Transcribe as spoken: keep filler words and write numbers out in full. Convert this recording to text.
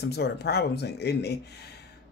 Some sort of problems, and, and